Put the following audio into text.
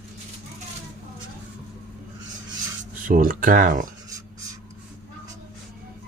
09